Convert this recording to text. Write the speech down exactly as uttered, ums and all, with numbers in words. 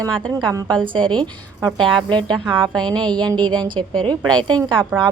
మాత్రం కంపల్సరీ ఒక tablet half అయినా వేయండి ఇది అని చెప్పారు. ఇప్పుడైతే ఇంకా ఆ ప్రాబ్లం.